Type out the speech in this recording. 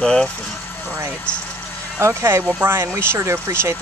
Stuff. Right. Okay, well, Brian, we sure do appreciate